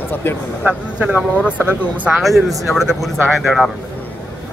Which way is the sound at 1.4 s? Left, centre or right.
Left.